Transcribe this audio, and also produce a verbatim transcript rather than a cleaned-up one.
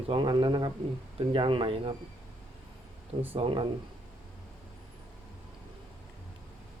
สองอันแล้วนะครับ เป็นยางใหม่นะครับ ทั้งสองอัน